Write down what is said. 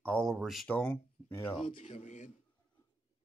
Oliver Stone? Yeah. Clouds coming in.